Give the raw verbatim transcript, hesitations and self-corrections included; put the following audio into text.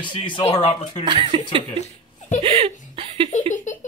She saw her opportunity and she took it.